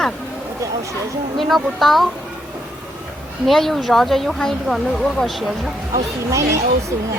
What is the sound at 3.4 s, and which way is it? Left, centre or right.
Speech, centre.